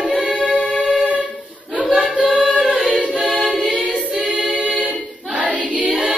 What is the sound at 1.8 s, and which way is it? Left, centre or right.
Singing, right.